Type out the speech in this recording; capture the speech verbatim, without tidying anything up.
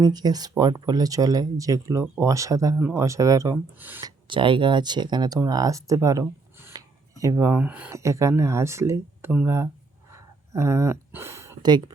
পিকনিকের স্পট বলে চলে, যেগুলো অসাধারণ অসাধারণ জায়গা আছে। এখানে তোমরা আসতে পারো এবং এখানে আসলে তোমরা দেখবে।